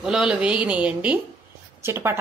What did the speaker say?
ఉలవలు వేగినాయండి, చిటపట.